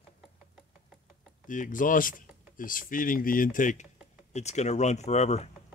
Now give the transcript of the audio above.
The exhaust is feeding the intake. It's going to run forever.